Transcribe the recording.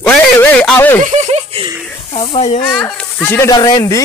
Weh, weh, ah, weh. Apa ya? Di sini ada Randy.